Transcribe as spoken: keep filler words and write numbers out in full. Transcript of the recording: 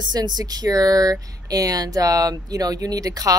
Insecure and, um, you know, you need to coddle.